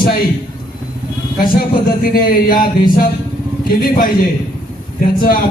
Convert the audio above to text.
शाही कशा पद्धतीने या देशात केली पाहिजे त्याचं.